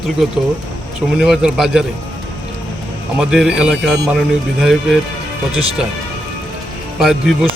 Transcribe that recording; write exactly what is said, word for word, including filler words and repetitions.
অন্তর্গত চৌমুহনী বাজার বাজারে আমাদের এলাকার মাননীয় বিধায়কের প্রচেষ্টায় প্রায় দুই বছর।